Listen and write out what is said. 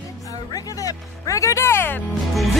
Rigger dip! Rigger dip!